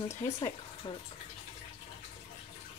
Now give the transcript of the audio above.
It tastes like Coke.